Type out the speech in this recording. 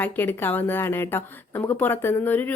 ഉണ്ടാക്കിയെടുക്കാവുന്നതാണ് കേട്ടോ. നമുക്ക് പുറത്തുനിന്നൊരു